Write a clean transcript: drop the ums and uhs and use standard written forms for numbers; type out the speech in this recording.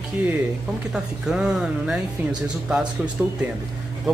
Como que tá ficando, né? Enfim, os resultados que eu estou tendo.